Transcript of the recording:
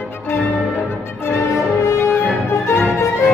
(no speech)